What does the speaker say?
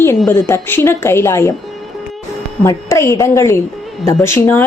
என்பது தட்சிண கைலாயம். மற்ற இடங்களில் தபஷினா.